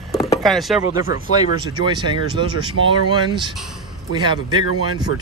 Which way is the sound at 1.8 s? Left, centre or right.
Centre.